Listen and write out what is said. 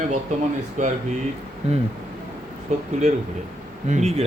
বর্তমান square feet 70-এর উপরে। কুড়িগ্রাম।